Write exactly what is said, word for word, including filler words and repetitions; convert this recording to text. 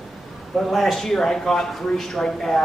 But last year I caught three striped bass.